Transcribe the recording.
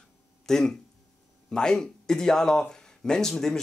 Den mein idealer Mensch, mit dem ich